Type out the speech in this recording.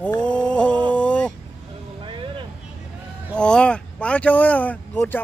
អូ អូបាល់ចូលកូនចាប់។